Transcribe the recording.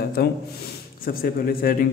बताता हूँ। सबसे पहले सेटिंग।